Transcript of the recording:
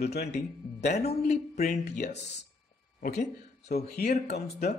to 20, then only print yes. Okay, so here comes the